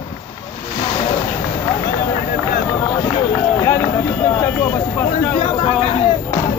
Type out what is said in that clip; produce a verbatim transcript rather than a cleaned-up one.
Yaani kuja kumchagua basi basi.